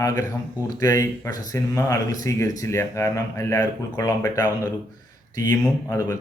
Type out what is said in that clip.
ആഗ്രഹം പൂർത്തിയായി. പക്ഷെ സിനിമ ആളുകൾ സ്വീകരിച്ചില്ല. കാരണം എല്ലാവർക്കും ഉൾക്കൊള്ളാൻ പറ്റാവുന്ന ഒരു തീമും അതുപോലെ.